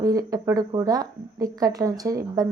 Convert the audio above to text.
వీరు ఎప్పుడు కూడా ఇక్కట్ల నుంచి ఇబ్బంది.